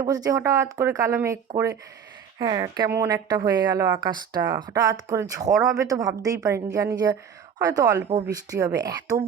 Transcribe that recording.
বসেছি, হঠাৎ করে কালো মেঘ করে, হ্যাঁ, কেমন একটা হয়ে গেল আকাশটা। হঠাৎ করে ঝড় হবে তো ভাবতেই পারিনি, জানি যে হয়তো অল্প বৃষ্টি হবে, এত।